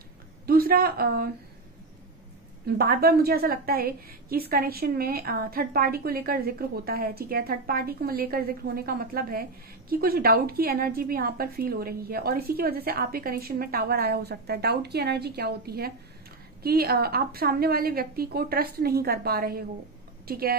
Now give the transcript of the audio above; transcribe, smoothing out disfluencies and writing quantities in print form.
दूसरा, बार बार मुझे ऐसा लगता है कि इस कनेक्शन में थर्ड पार्टी को लेकर जिक्र होता है, ठीक है। थर्ड पार्टी को लेकर जिक्र होने का मतलब है कि कुछ डाउट की एनर्जी भी यहाँ पर फील हो रही है और इसी की वजह से आपके कनेक्शन में टावर आया हो सकता है। डाउट की एनर्जी क्या होती है कि आप सामने वाले व्यक्ति को ट्रस्ट नहीं कर पा रहे हो, ठीक है।